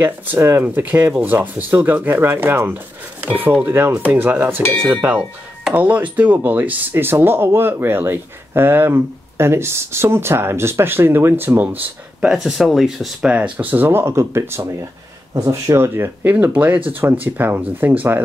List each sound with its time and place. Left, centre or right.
0.0 s speech: right
5.8 s speech: centre
12.2 s speech: centre; by 18.2 s right